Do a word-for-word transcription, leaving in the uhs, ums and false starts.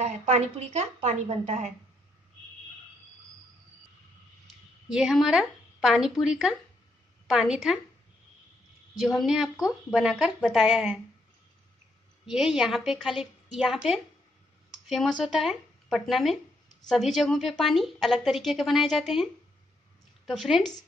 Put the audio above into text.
है, पानी पूरी का पानी बनता है। ये हमारा पानी पूरी का पानी था जो हमने आपको बनाकर बताया है। ये यहाँ पे खाली यहाँ पे फेमस होता है पटना में। सभी जगहों पे पानी अलग तरीके के बनाए जाते हैं। तो फ्रेंड्स।